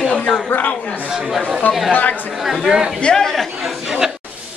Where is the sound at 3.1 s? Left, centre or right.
Centre.